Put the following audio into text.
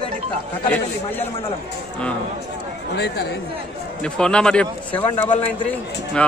కక్కలపల్లి, మల్యాల మండలం. నీ phone number చెప్పు. 7993.